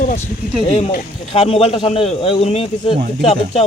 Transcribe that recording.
এই কার মোবাইলটা সামনে? ওই উর্মি, পিছে, পিছা, পিছা।